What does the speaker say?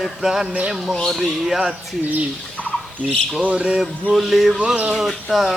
প্রাণে মরিয়াছি, কি করে ভুলিব।